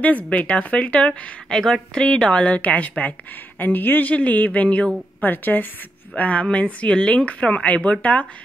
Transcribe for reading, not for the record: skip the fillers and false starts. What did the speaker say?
This beta filter, I got $3 cashback. And usually when you purchase, means you link from Ibotta